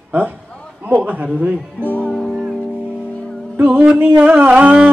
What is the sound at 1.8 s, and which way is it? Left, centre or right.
Music, left.